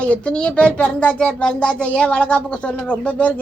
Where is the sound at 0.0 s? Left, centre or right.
Left.